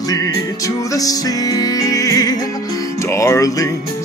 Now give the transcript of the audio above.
To the sea, darling.